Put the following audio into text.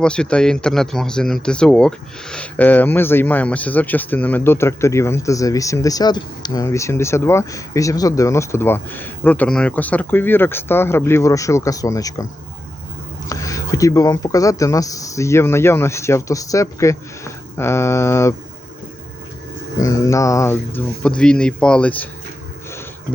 Вас вітає інтернет-магазин МТЗОК. Ми займаємося запчастинами до тракторів МТЗ 80, 82, 892, роторною косаркою Віракс та граблі Ворошилка Сонечко. Хотів би вам показати, у нас є в наявності автосцепки на подвійний палець.